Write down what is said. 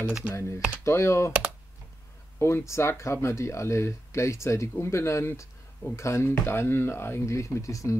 Alles meine Steuer. Und zack, hat man die alle gleichzeitig umbenannt und kann dann eigentlich mit diesen